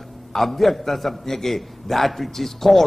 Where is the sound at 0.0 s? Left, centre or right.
Centre.